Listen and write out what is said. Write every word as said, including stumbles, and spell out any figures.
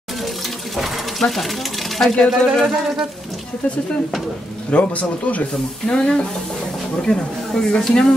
Basta. Ahí quedó todo. Ya está, ya está. Pero vamos a pasarlo todo, ya estamos. No, no. ¿Por qué no? Porque cocinamos.